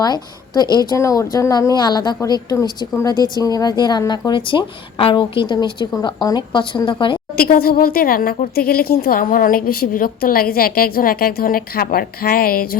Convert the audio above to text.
হয়। তো এর জন্য ওর জন্য আমি আলাদা করে একটু মিষ্টি কুমড়া দিয়ে চিংড়ি মাছ দিয়ে রান্না করেছি। আর ও কিন্তু মিষ্টি কুমড়া অনেক পছন্দ করে। সত্যি কথা বলতে রান্না করতে গেলে কিন্তু আমার অনেক বেশি বিরক্ত লাগে যে এক একজন এক এক ধরনের খাবার খায়, আর এই।